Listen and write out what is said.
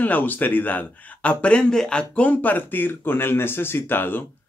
En la austeridad, aprende a compartir con el necesitado.